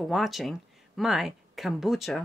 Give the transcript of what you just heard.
Watching my kombucha.